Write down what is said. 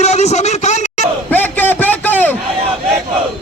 ವಿರೋಧಿ ಸಮೀರ್ ಖಾನ್ ಬೇಕೇ ಬೇಕು.